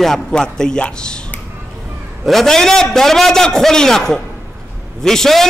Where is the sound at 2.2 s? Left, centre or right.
Centre.